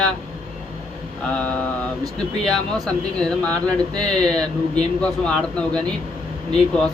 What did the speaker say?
విష్ణుప్రియామో something ఏదో మాట్లాడితే, నువ్వు గేమ్ కోసం ఆడుతున్నావు కానీ నీ కోసం.